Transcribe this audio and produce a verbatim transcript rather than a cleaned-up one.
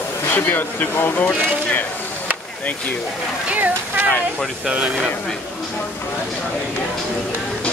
You should be able to go order. Yeah. Thank you. Thank you. Hi. All right, forty-seven, I think that's me.